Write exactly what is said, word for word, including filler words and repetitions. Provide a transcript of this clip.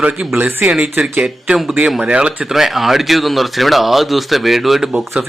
ബ്ലെസ്സി അണിയിച്ചൊരുക്കിയ ഏറ്റവും പുതിയ മലയാള ചിത്രമായ ആടുജീവിതം എന്ന സിനിമയുടെ ആ ദിവസത്തെ world wide box office.